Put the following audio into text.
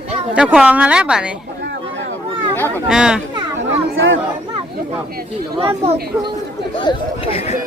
เจ้าของอะไรบัดนี้ เออ